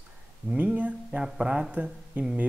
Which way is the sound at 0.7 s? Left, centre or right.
Right.